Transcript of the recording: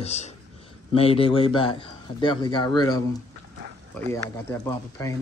Made their way back. I definitely got rid of them. But yeah, I got that bumper paint.